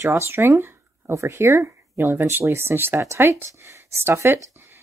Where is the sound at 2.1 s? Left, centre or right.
Right.